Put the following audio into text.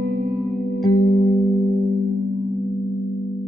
(no speech)